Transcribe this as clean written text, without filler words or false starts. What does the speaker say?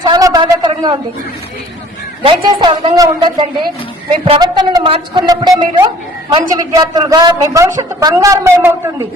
చాలా బాధాకరంగా ఉంది. దయచేసి ఆ విధంగా ఉండొద్దండి. మీ ప్రవర్తనను మార్చుకున్నప్పుడే మీరు మంచి విద్యార్థులుగా మీ భవిష్యత్తు బంగారమయమవుతుంది.